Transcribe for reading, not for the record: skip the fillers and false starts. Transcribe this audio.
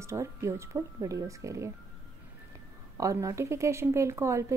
और useful videos के लिए, और नोटिफिकेशन बेल को ऑल पे।